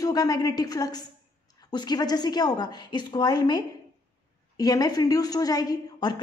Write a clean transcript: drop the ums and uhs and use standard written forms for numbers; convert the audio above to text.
होगा magnetic flux, उसकी वजह से क्या होगा, इस कॉइल में ईएमएफ इंड्यूस्ड हो जाएगी और।